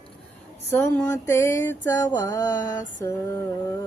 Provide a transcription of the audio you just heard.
समतेचा वास.